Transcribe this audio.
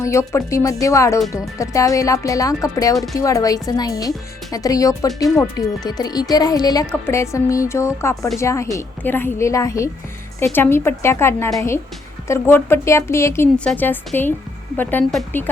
योगपट्टीमध्ये वाढवतो तर त्यावेळेला आपल्याला कपड्यावरती वाढवायचं नाही आहे, नाहीतर योगपट्टी मोठी होते. तर इथे राहिलेल्या कपड्याचं मी जो कापड जे आहे ते राहिलेलं आहे त्याच्या मी पट्ट्या काढणार आहे. तर गोटपट्टी आपली 1 इंचाची असते, बटनपट्टी.